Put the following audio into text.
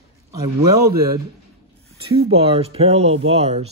I welded two bars, parallel bars.